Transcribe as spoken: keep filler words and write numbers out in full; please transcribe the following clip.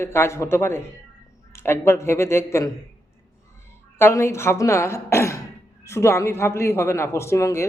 কাজ হতে পারে? একবার ভেবে দেখবেন। কারণ এই ভাবনা শুধু আমি ভাবলেই হবে না, পশ্চিমবঙ্গের।